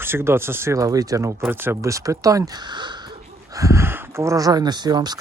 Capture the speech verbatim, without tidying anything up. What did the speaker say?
Завжди це сила, витягнув прицеп без питань. По врожайності я вам.